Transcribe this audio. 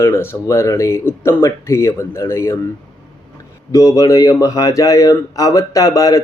સંવરણે ઉત્તમઠ્ઠેય વંદણયમ. દોવણય મહાજાયમ આવત્તા બાર.